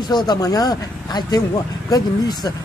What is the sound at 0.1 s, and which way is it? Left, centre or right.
Speech, left.